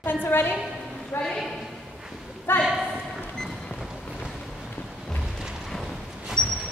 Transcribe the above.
Fencer ready? Ready? Fence!